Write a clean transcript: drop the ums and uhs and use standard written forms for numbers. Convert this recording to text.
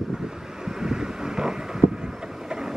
(no speech)